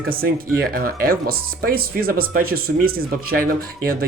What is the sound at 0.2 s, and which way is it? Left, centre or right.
Speech, right.